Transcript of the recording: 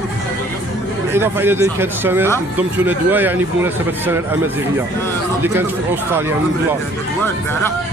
بالإضافة إلى ذلك هذه السنة نظمت ندوه يعني بمناسبة السنة الأمازيغية اللي كانت في الاوستال، يعني ندوه. ندوه البارح.